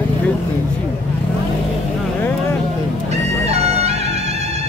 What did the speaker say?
Gente encima.